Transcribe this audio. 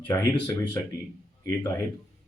जाहीर सभेसाठी येत आहेत.